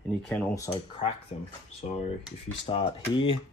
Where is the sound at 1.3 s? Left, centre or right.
Centre.